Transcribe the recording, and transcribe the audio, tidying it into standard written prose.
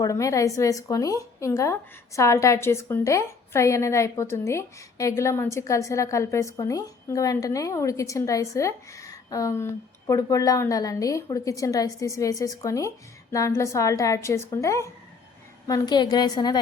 Rice వేసుకొని ఇంకా salt add చేసుకుంటే ఫ్రై అనేది అయిపోతుంది. ఎగ్లో మంచిగా కలిసేలా కలిపేసుకొని ఇంకా వెంటనే ఉడికించిన రైస్ పొడి పొడిలా ఉండాలండి. ఉడికించిన రైస్ తీసి వేసేసుకొని దాంట్లో సాల్ట్ యాడ్ చేసుకుంటే మనకి ఎగ్ రైస్ అనేది.